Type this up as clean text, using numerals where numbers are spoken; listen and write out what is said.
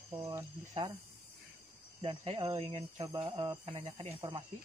Pohon besar, dan saya ingin coba menanyakan informasi.